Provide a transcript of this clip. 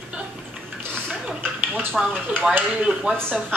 What's wrong with you? Why are you, what's so funny?